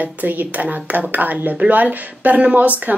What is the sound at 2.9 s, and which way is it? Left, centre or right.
Speech, right.